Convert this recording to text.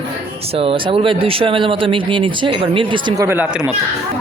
So Saiful ভাই 200 ml মতো milk নিয়ে নিচ্ছে। এবার মিল্ক স্টিম করবে লাতের মতো।